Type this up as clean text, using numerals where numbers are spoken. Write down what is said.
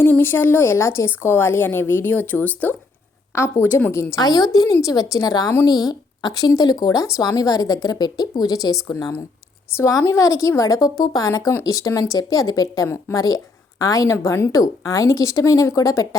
నిమిషాల్లో ఎలా చేసుకోవాలి అనే వీడియో చూస్తూ ఆ పూజ ముగించాము. అయోధ్య నుంచి వచ్చిన రాముని అక్షింతలు కూడా స్వామివారి దగ్గర పెట్టి పూజ చేసుకున్నాము. స్వామివారికి వడపప్పు పానకం ఇష్టమని చెప్పి అది పెట్టాము. మరి ఆయన బంటు ఆయనకి ఇష్టమైనవి కూడా పెట్టాలి.